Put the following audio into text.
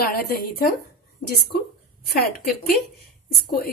गाढ़ा दही था जिसको फैट करके इसको।